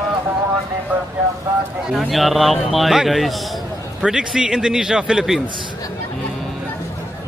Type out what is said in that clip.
Punya ramai Bang. Guys. Prediksi Indonesia Philippines.